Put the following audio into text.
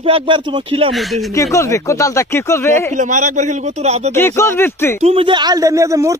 একবার তোমার খিলাম দেখি। কি করবি কোদালটা, কি করবি? খিলাম আর একবার খেলে তোর আদা। কি করবি তুই? তুমি যে আলডা নিয়ে যে মোর।